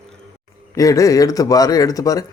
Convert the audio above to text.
எடு, எடுத்து பாரு, எடுத்து பாரு.